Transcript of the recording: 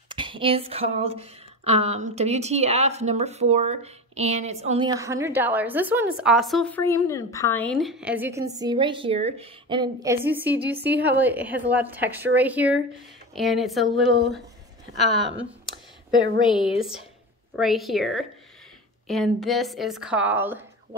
is called WTF number 4, and it's only $100. This one is also framed in pine, as you can see right here. And as you see, do you see how it has a lot of texture right here? And it's a little bit raised right here. And this is called